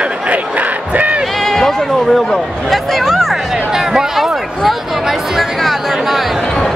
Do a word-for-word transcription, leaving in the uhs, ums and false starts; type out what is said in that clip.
Eight, nine, ten. Those are not real though. Yes, they are. They're My arm. I broke them. I swear to God, they're mine.